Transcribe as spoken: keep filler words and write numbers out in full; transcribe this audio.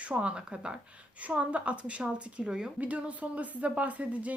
Şu ana kadar. Şu anda altmış altı kiloyum. Videonun sonunda size bahsedeceğim.